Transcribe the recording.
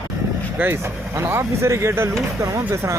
Guys, அந்த ஆஃபீஸரை கேட்டால் loose தனமாக பேசுகிறாங்க.